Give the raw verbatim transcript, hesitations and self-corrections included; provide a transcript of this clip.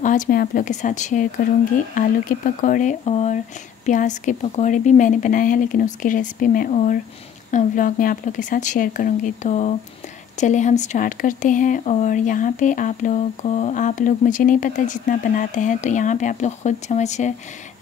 आज मैं आप लोग के साथ शेयर करूंगी आलू के पकौड़े और प्याज के पकौड़े भी मैंने बनाए हैं, लेकिन उसकी रेसिपी मैं और व्लॉग में आप लोग के साथ शेयर करूंगी। तो चले हम स्टार्ट करते हैं। और यहाँ पे आप लोगों को, आप लोग मुझे नहीं पता जितना बनाते हैं, तो यहाँ पे आप लोग ख़ुद चम्मच।